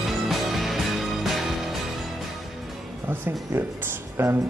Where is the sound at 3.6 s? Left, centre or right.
Right.